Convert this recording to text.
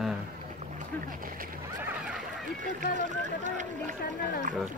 Itu kalau mau yang di sana loh.